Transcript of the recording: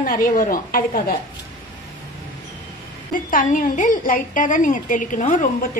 நிறைய வரும். அதுக்காக தண்ணி வந்து லைட்டாக தான் நீங்கள் தெளிக்கணும், ரொம்ப.